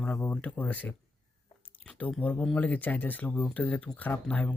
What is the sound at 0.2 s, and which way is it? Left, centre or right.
Speech, left.